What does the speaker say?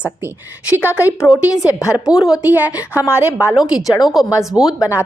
सकती। शिकाकाई प्रोटीन से भरपूर होती है, हमारे बालों की जड़ों को मजबूत बनाती।